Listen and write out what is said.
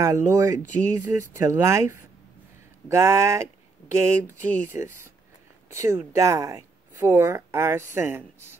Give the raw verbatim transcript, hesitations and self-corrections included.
Our Lord Jesus to life. God gave Jesus to die for our sins.